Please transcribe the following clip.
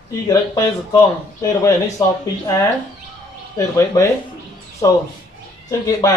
Y P សកង់ derivative នេះសល់ 2a derivative b 0 អញ្ចឹងគេបាន។